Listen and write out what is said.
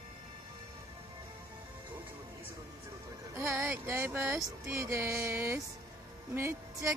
はい、ダイバーシティです。めっちゃ。